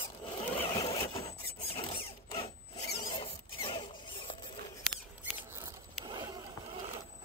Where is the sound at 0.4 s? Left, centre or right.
Left.